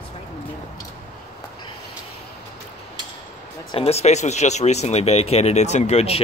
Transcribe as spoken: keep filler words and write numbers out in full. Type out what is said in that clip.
It's right in the middle. Let's And this space was just recently vacated. It's in good shape.